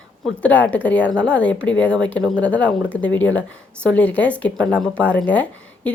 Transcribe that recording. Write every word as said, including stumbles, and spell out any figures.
முத்திர ஆட்டுக்கறியாக இருந்தாலும் அதை எப்படி வேக வைக்கணுங்கிறத நான் உங்களுக்கு இந்த வீடியோவில் சொல்லியிருக்கேன். ஸ்கிப் பண்ணாமல் பாருங்கள். இது.